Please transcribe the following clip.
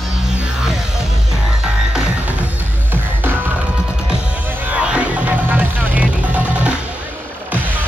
Come in so handy.